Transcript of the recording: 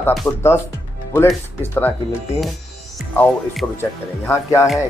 आपको 10 बुलेट्स इस तरह की मिलती हैं। आओ इसको भी चेक करें। यहाँ क्या है?